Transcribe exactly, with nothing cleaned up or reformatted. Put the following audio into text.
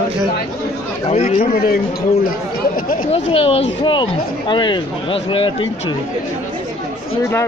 Okay. Why are you coming to Angola? That's where I was from. I mean, that's where I've been to. We know.